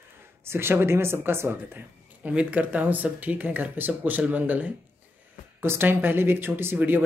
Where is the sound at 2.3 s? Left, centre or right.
Centre.